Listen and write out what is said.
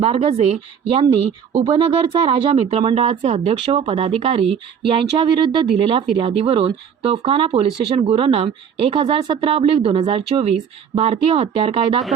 बारगजे यांनी उपनगरचा राजा मित्रमंडळाचे अध्यक्ष व पदाधिकारी यांच्याविरुद्ध दिलेल्या फिर्यादीवरून तोफखाना पोलीस स्टेशन गुन्हा 1017/2024, भारतीय हत्यार कायदा.